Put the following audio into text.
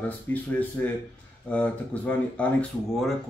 Raspisuje se takozvani aneks ugovora.